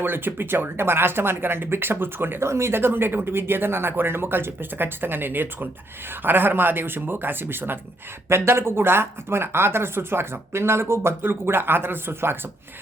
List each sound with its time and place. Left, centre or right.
0.0 s speech: right